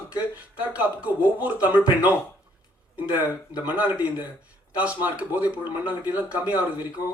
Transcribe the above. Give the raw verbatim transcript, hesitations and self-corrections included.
தற்காப்புக்கு ஒவ்வொரு தமிழ் பெண்ணும் இந்த இந்த மண்ணாங்கட்டி, இந்த டாஸ்மார்க், போதைப் பொருள், மண்ணாங்கட்டி எல்லாம் கம்மியாகிறது வரைக்கும்.